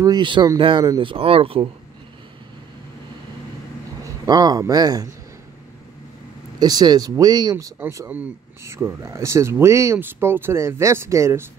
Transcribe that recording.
Read something down in this article. Oh, man. It says Williams, I'm scroll down. It says Williams spoke to the investigators.